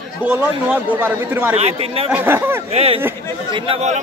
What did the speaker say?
গোল নয়, গোলবারের ভিতরে মারিবি। এই, তিন্না বল।